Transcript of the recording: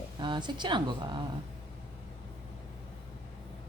아, 색칠한 거가.